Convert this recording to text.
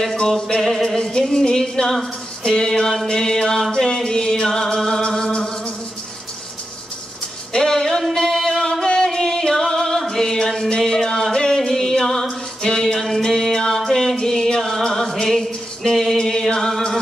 Ko pe hinina he anea he ia. He anea he ia, he anea he ia, he anea he ia, he nea.